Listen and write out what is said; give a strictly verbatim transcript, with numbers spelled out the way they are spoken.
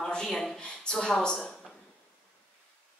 Arrangieren, zu Hause.